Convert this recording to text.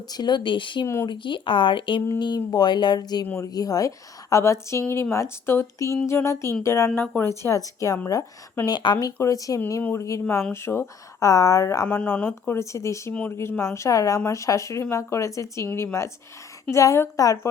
ছিল দেশি মুরগি আর এমনি ব্রয়লার যেই মুরগি হয়, আবার চিংড়ি মাছ। তো তিনজনা তিনটে রান্না করেছি আজকে আমরা। মানে আমি করেছি এমনি মুরগির মাংস, আর আমার ননদ করেছে দেশি মুরগির মাংস, আর আমার শাশুড়ি মা করেছে চিংড়ি মাছ। যাই হোক, তারপর।